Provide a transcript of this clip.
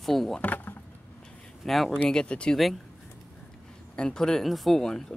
Full one. Now we're going to get the tubing and put it in the full one. But